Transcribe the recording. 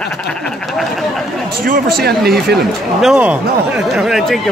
Did you ever see anything he filmed? No. No. I think.